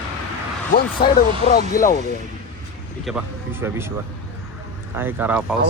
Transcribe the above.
One side पूरा गीला हो गया अभी. ठीक आहे बा, पिशव्या पिशव्या काय करा पाऊस.